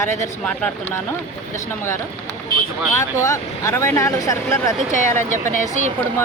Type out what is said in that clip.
కార్యదర్శి మాట్లాడుతున్నాను, కృష్ణమ్మ గారు. మాకు 64 సర్కులర్ రద్దు చేయాలని చెప్పనేసి ఇప్పుడు.